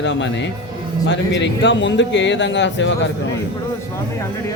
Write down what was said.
అని మరి మీరు ఇంకా ముందుకు ఏ విధంగా సేవా కార్యక్రమాలు? ఇప్పుడు స్వామి 100.